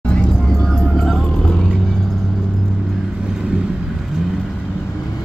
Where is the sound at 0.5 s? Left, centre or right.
Centre.